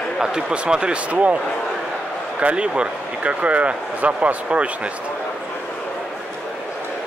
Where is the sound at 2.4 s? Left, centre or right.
Right.